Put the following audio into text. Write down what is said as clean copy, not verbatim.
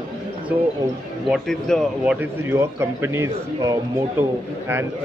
So, what is your company's motto and